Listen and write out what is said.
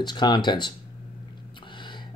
Its contents.